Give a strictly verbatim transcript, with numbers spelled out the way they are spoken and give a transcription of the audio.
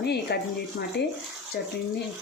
એકાદ મિનિટ માટે ચટણીને.